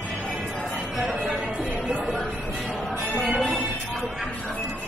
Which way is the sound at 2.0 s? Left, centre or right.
Centre.